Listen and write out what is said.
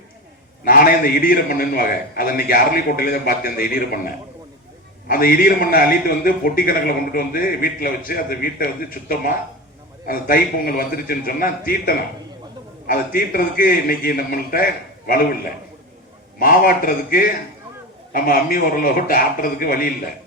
நானே இந்த இடியிற மண்ணுன்னு வகை, அதை இன்னைக்கு அரளிக்கோட்டையில தான் பார்த்தேன். அந்த இடியிற மண்ணை, அந்த இடியிற மண்ணை அள்ளிட்டு வந்து பொட்டி கணக்கில் கொண்டுட்டு வந்து வீட்டில் வச்சு அந்த வீட்டை வந்து சுத்தமாக அந்த தைப்பொங்கல் வந்துருச்சுன்னு சொன்னால் தீட்டணும். அதை தீட்டுறதுக்கு இன்னைக்கு நம்மள்கிட்ட வலுவில்லை. மாவாட்டுறதுக்கு நம்ம அம்மி உரல விட்டு ஆட்டுறதுக்கு வழி இல்லை.